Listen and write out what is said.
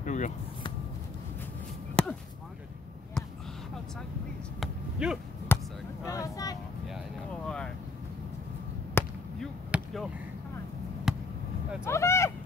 Here we go. Yeah. Outside, please. You. Sorry. Outside. Yeah, I know. Boy. You go. Come on. That's over.